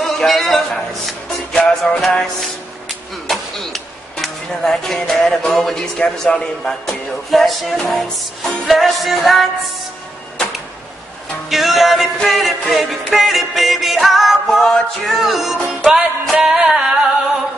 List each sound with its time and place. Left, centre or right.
0.0 s music: centre
3.3 s speech: centre
8.5 s music: centre
10.3 s tick-tock: centre
11.5 s music: centre